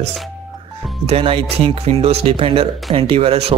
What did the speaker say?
Then I think Windows Defender antivirus.